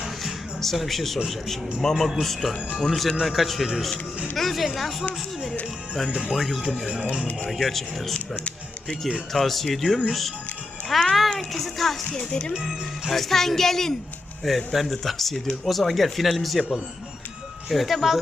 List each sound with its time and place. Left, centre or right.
0.0 s music: centre
1.8 s speech: centre
6.3 s speech: centre
6.8 s speech: centre
7.6 s speech: centre
9.3 s a child's voice: centre
12.6 s speech: centre
17.7 s speech: centre